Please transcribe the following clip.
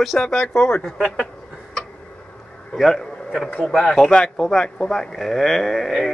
Push that back forward. You got it. Gotta pull back. Pull back, pull back, pull back. Hey.